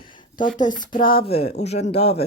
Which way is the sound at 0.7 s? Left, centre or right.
Left.